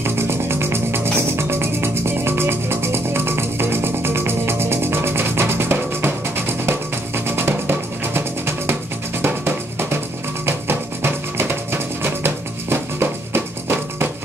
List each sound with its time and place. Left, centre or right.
0.0 s music: right